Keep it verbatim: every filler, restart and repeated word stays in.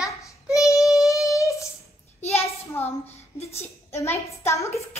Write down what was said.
Please. Yes, Mom. The ch- my stomach is.